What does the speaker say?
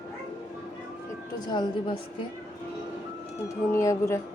একটু ঝাল দিব আজকে, ধনিয়া গুঁড়া।